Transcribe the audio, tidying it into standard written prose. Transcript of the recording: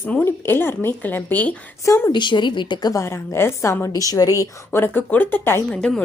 மூணு எல்லாருமே கிளம்பி சாமுண்டீஸ்வரி வீட்டுக்கு வராங்க. சாமுண்டீஸ்வரி, உனக்கு கொடுத்த டைம் வந்து